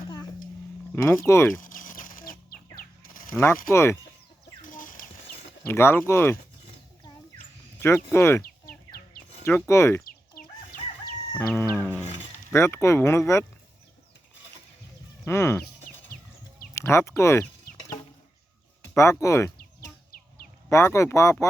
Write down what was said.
মুখ কই? নাক কই? গাল কই? চোখ কই? চোখ কই? পেট কই? ভুঁড়ু পেট। হাত কই? পা কই? পা কই? পা পা।